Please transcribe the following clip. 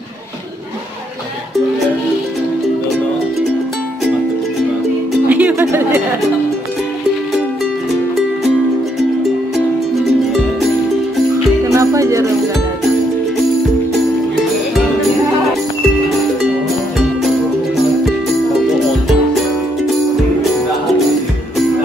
Kenapa Jerome nggak datang?